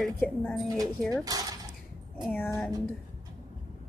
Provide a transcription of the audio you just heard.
Kitten 98 here, and